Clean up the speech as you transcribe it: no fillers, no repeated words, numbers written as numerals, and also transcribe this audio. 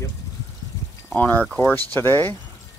On our course today.